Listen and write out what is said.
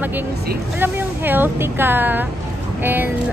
Maging, alam mo yung healthy ka and